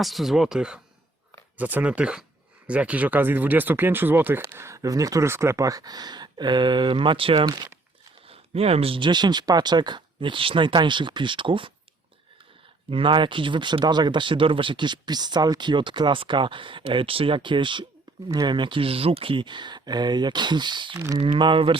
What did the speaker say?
Zł za cenę tych z jakiejś okazji 25 zł w niektórych sklepach macie, nie wiem, z 10 paczek jakichś najtańszych piszczków. Na jakichś wyprzedażach da się dorwać jakieś piscalki od Klaska, czy jakieś, nie wiem, jakieś żuki, jakieś małe wersje.